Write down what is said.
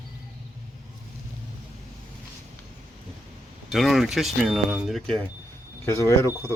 전원을 켜시면은 이렇게 계속 에러 코드.